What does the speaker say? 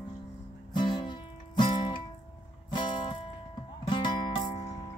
(no speech)